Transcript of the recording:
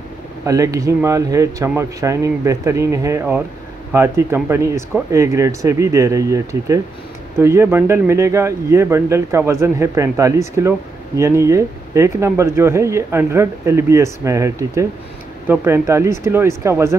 अलग ही माल है, चमक शाइनिंग बेहतरीन है और हाथी कंपनी इसको ए ग्रेड से भी दे रही है, ठीक है। तो ये बंडल मिलेगा, ये बंडल का वज़न है 45 किलो, यानी ये एक नंबर जो है ये 100 LBS में है, ठीक है। तो 45 किलो इसका वज़न।